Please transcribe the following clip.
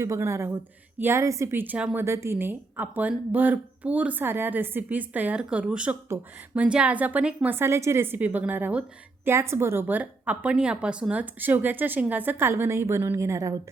बघणार आहोत. या रेसिपीच्या मदतीने आपण भरपूर साऱ्या रेसिपीज तयार करू शकतो. म्हणजे आज आपण एक मसाल्याची रेसिपी बघणार आहोत, त्याचबरोबर आपण यापासूनच शेवग्याच्या शेंगाचं कालवणही बनवून घेणार आहोत.